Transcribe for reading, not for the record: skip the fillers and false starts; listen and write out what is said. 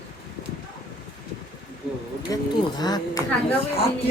এত রাত।